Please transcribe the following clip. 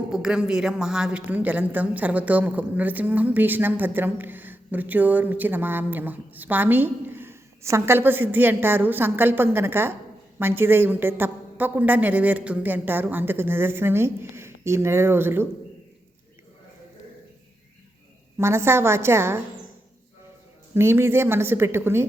ఉగ్రం వీరం మహావిష్ణుం జలంతం సర్వతోముఖం నృసింహం భీషణం భద్రం మృత్యోర్ముచి నమామ్యమహం. స్వామి సంకల్ప సిద్ధి అంటారు. సంకల్పం గనక మంచిదై ఉంటే తప్పకుండా నెరవేరుతుంది అంటారు. అందుకు నిదర్శనమే ఈ నెల రోజులు. మనసా వాచ నీ మీదే మనసు పెట్టుకుని.